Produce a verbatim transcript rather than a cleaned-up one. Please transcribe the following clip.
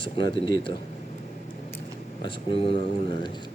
Pasok natin dito. Pasok nyo muna una.